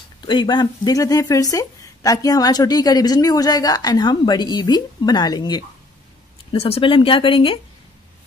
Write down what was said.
तो एक बार हम देख लेते हैं फिर से, ताकि हमारा छोटी ई का रिवीजन भी हो जाएगा एंड हम बड़ी ई भी बना लेंगे। तो सबसे पहले हम क्या करेंगे?